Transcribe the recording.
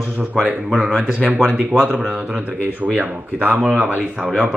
Esos 40, bueno, normalmente salían 44, pero nosotros entre que subíamos, quitábamos la baliza, volvíamos.